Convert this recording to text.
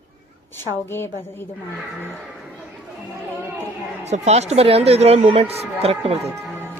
ಶಾವಿಗೆ ಇದು ಮಾಡಿದ್ವಿ. ಆಮೇಲೆ ಉತ್ತರ ಕರ್ನಾಟಕ. ಸ್ವಲ್ಪ ಫಾಸ್ಟ್ ಬರ್ರಿ ಅಂದ್ರೆ ಇದ್ರೊಳಗೆ ಮೂಮೆಂಟ್ಸ್ ಕರೆಕ್ಟ್ ಬರ್ತೈತಿ.